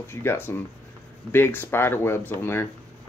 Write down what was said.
If you got some big spider webs on there.